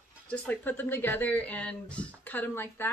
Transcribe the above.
Just like put them together and cut them like that.